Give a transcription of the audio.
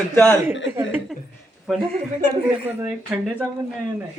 चल. 50 रुपये काढून दाखवतो, एक थंडेचा पण नाही.